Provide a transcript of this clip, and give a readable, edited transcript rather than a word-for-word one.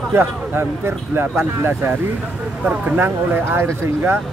Sudah hampir 18 hari tergenang oleh air sehingga